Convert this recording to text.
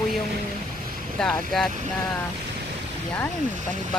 Yung dagat na yan, panibago.